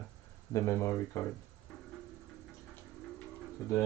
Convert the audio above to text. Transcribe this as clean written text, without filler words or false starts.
the memory card. So the